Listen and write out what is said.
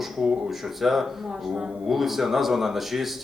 Що ця Можна. вулиця названа на честь.